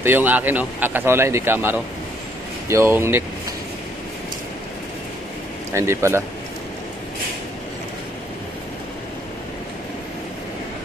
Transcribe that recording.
Ito yung akin, oh. Akasola, hindi Camaro. Yung Nick. Ay, hindi pala.